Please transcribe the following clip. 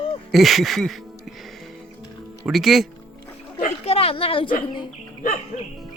കുടിക്ക്. കുടിക്കറാ അന്ന് ആലോചിക്കുന്നത്.